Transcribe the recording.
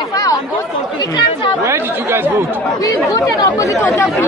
It can't happen. Where did you guys vote? We voted opposite hotel.